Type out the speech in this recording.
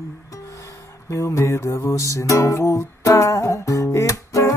Meu medo é você não voltar. E